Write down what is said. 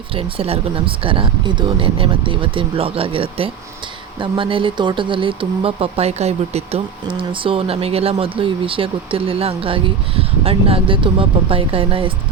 Friends, ಎಲ್ಲರಿಗೂ ನಮಸ್ಕಾರ. ಇದು ನಿನ್ನೆ ಮತ್ತು ಇವತ್ತಿನ ಬ್ಲಾಗ್ ಆಗಿರುತ್ತೆ. ನಮ್ಮ ಮನೇಲಿ ತೋಟದಲ್ಲಿ ತುಂಬ ಪಪ್ಪಾಯಿಕಾಯಿ ಬಿಟ್ಟಿತ್ತು. ಸೊ ನಮಗೆಲ್ಲ ಮೊದಲು ಈ ವಿಷಯ ಗೊತ್ತಿರಲಿಲ್ಲ. ಹಂಗಾಗಿ ಹಣ್ಣಾಗದೆ ತುಂಬ ಪಪ್ಪಾಯಿಕಾಯಿನ.